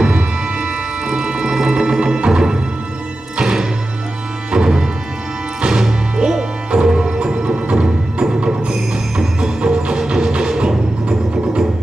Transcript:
(no speech)